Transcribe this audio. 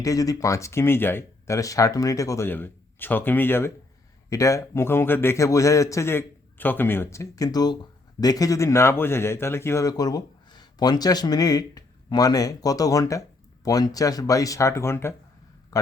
মিনিটে যদি 5 কিমি যায়, তাহলে 60 মিনিটে কত যাবে? 6 কিমি যাবে। এটা মুখে মুখে দেখে বোঝা যাচ্ছে যে 6 কিমি হচ্ছে, কিন্তু দেখে যদি না বোঝা যায় তাহলে কিভাবে করব? 50 মিনিট মানে কত ঘন্টা? 50/60 ঘন্টা।